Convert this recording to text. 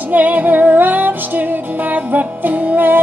Never understood my rough and ready.